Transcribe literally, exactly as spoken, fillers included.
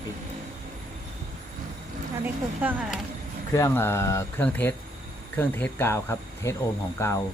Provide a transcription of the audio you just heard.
อันนี้คือเครื่องอะไร เครื่องเอ่อเครื่อง test เครื่อง test กาวครับ test โอห์มของกาว